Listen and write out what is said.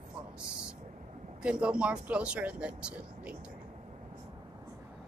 Falls. You can go more closer on that too later.